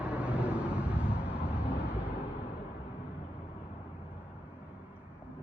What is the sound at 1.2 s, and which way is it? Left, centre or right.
Vehicle, centre.